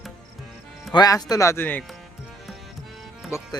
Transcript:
होय, असतो अजून एक बघतोय.